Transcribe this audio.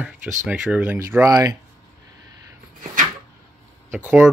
Just to make sure everything's dry. The cord